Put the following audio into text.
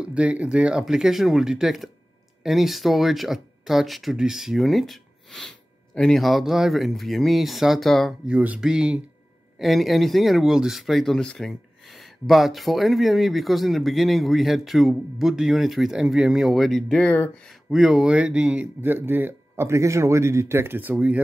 The application will detect any storage attached to this unit, any hard drive, NVMe, SATA, USB, anything, and it will display it on the screen. But for NVMe, because in the beginning we had to boot the unit with NVMe already there, the application already detected, so we